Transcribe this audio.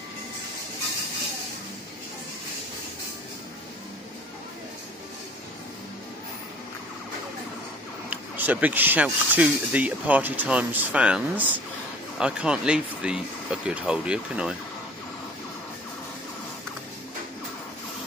So big shout to the Party Times fans. I can't leave a good hold here, can I?